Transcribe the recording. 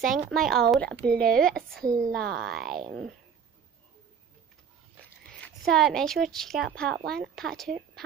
My old blue slime. So make sure to check out part 1, part 2, part